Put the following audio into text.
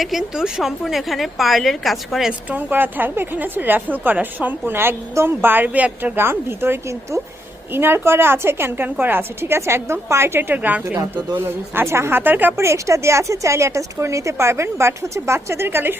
কিন্তু সম্পূর্ণ এখানে পার্লের কাজ করা, স্টোন করা থাকবে। এখানে আছে র্যাফেল করা, সম্পূর্ণ একদম বারবি একটা গ্রাউন্ড, ভিতরে কিন্তু ইনার করা আছে, ক্যানক্যান করা আছে, ঠিক আছে? একদম পার্ট একটা গ্রাউন্ড কিন্তু। আচ্ছা, হাতার কাপড় এক্সট্রা দেওয়া আছে, চাইলে অ্যাটাচ করে নিতে পারবেন। বাট হচ্ছে বাচ্চাদের কালেকশন।